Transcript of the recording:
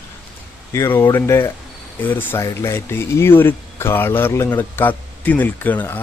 ഈ റോഡിന്റെ ഈ ഒരു സൈഡിലായിട്ട് ഈ ഒരു കളറിൽ ഇങ്ങോട്ട് കത്തി നിൽക്കുകയാണ്.